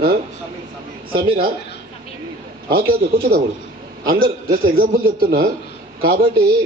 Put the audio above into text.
Sameera? Okay okay, కూర్చో తమ్ముడు. అందరు జస్ట్ ఎగ్జాంపుల్ చెప్తున్నా కాబట్టి.